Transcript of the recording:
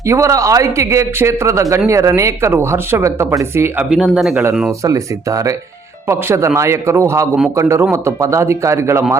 ಇವರ ಆಯ್ಕೆಗೆ ಕ್ಷೇತ್ರದ ಗಣ್ಯರನೇಕರು ಹರ್ಷ ವ್ಯಕ್ತಪಡಿಸಿ ಅಭಿನಂದನೆಗಳನ್ನು ಸಲ್ಲಿಸಿದ್ದಾರೆ. ಪಕ್ಷದ ನಾಯಕರು ಹಾಗೂ ಮುಖಂಡರು ಮತ್ತು ಪದಾಧಿಕಾರಿಗಳ.